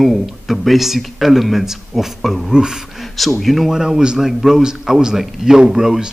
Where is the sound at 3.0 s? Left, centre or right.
Centre.